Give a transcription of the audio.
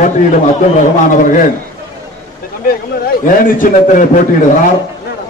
போட்டியிடும் அப்துல் ரஹ்மான் அவர்கள் ஏணி சின்னத்திலே போட்டியிடுகிறார்.